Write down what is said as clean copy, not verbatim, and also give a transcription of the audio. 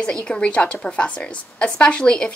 That you can reach out to professors, especially if